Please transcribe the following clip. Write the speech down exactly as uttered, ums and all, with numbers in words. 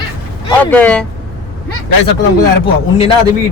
Okay guys, അപ്പൊ നമുക്ക് നേരെ പോവാം. ഉണ്ണിനെ ആദ്യം.